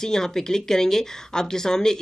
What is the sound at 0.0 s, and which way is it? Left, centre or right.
A woman's voice, centre.